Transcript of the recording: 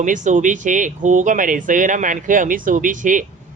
มิตซูบิชิครูก็ไม่ได้ซื้อน้ำมันเครื่องมิตซูบิชิ